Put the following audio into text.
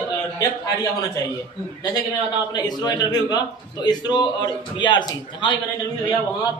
Depth idea होना चाहिए। जैसे कि मैं बताऊँ अपने इसरो इंटरव्यू का, तो इसरो और BRC जहाँ भी मैंने इंटरव्यू दिया वहाँ।